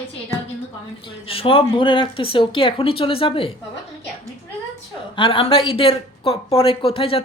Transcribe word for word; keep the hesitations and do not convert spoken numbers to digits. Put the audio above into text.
এটাও কিন্তু কমেন্ট করে জানাবেন। সব ভরে রাখতেছে। ও কি এখনই চলে যাবে? বাবা, তুমি কি এখনই চলে যাচ্ছ? আর আমরা ঈদের ক- পরে কোথায় যাচ্ছি?